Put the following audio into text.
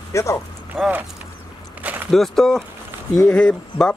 येतो. दोस्तों, ये है बाप।